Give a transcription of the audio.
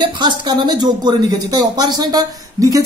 First কালামে যোগ করে লিখেছি। তাই অপারেশনটা লিখেছি।